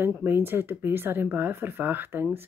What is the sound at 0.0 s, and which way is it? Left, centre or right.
Speech, right.